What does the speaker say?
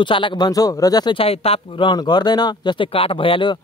चालक भन्छौँ। र जसले चाहिँ ताप ग्रहण गर्दैन, जस्तै काठ भइहाल्यो।